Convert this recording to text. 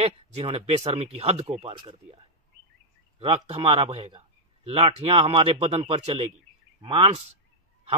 जिन्होंने बेशर्मी की हद को पार कर दिया है। रक्त हमारा बहेगा, लाठियां हमारे बदन पर चलेगी, मांस।